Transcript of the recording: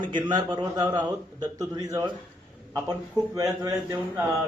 गिरनार पर्वतावर आहोत, दत्तधुनीजवळ. आपण खूप वेळात वेळात देऊन.